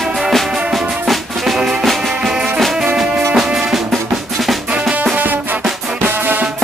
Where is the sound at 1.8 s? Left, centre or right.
Centre.